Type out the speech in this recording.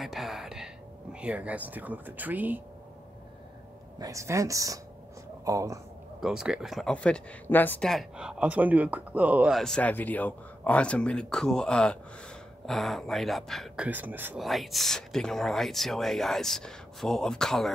iPad. I'm here, guys, take a look at the tree. Nice fence. All goes great with my outfit. Not that. I also want to do a quick little sad video on some really cool light up Christmas lights. Bringing more lights your way, guys. Full of color.